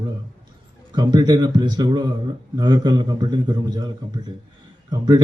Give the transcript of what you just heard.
కూడా కంప్లీట్ అయిన ప్లేస్లో కూడా నాగర్ కర్నూలు కంప్లీట్ అయింది, ఇంకా రెండు జాగాలు కంప్లీట్ అయింది. కంప్లీట్.